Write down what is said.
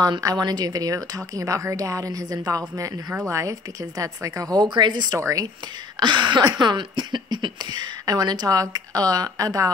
I want to do a video talking about her dad and his involvement in her life, because that's like a whole crazy story. I want to talk about